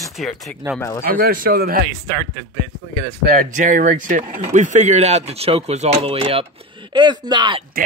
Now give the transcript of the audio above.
Just here, take. No, Matt, I'm gonna show them how you start this bitch. Look at this there, jerry rig shit. We figured out the choke was all the way up. It's not dead.